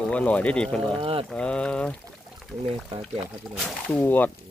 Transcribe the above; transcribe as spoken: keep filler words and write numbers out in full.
ว่าหน่อยได้ดีเพิ่นว่าเออ นี่เลยปลาแก่ครับพี่น้อง ตวด